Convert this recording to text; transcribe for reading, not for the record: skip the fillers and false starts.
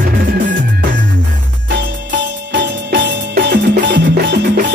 (no speech)